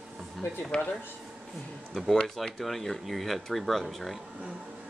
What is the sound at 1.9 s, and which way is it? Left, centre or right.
Speech, centre.